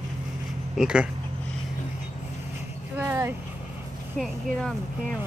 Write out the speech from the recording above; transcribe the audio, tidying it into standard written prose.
Okay. Too bad I can't get on the camera.